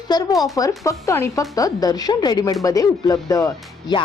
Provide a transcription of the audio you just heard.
सर्व ऑफर फक्त आणि फक्त दर्शन रेडीमेड मध्ये उपलब्ध. या.